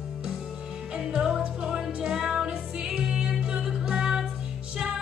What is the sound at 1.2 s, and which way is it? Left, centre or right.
Music, centre.